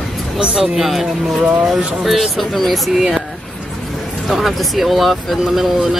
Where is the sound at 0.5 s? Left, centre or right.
Centre.